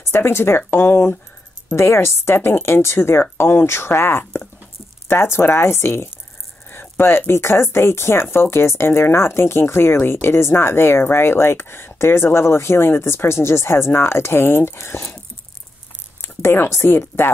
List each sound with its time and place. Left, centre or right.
0.0 s speech: left
16.2 s speech: left